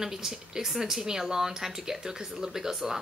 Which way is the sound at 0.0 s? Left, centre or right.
Centre.